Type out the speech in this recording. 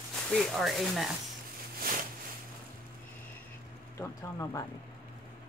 We are a mess. Shh, don't tell nobody.